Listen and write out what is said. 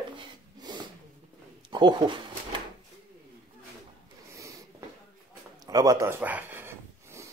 Huhhuh. Avataan vähän.